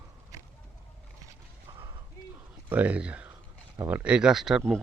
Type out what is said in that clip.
এই যে আবার এই গাছটার মুখ।